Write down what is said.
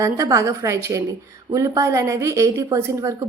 అంతా బాగా ఫ్రై చేయండి. ఉల్లిపాయలు అనేవి 80% వరకు.